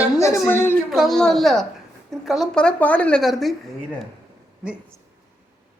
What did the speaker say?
ഇങ്ങനെ കള്ളല്ല, കള്ളം പറയാൻ പാടില്ല കാർത്തിക്. നീ.